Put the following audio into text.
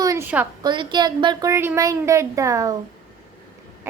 সকলকে একবার করে রিমাইন্ডার দাও।